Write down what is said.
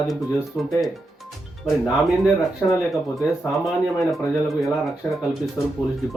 సాధింపు చేస్తుంటే మరి నా మీదే రక్షణ లేకపోతే సామాన్యమైన ప్రజలకు ఎలా రక్షణ కల్పిస్తారు పోలీస్ డిపార్ట్మెంట్?